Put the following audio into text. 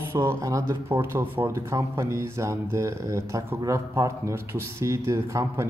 Also another portal for the companies and the Takograph partner to see the company